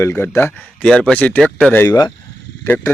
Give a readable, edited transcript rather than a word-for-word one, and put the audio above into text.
કરતા. ત્યાર પછી ટ્રેક્ટર આવ્યા. ટ્રેક્ટર.